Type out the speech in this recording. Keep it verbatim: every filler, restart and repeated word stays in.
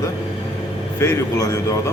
Fairy kullanıyordu adam.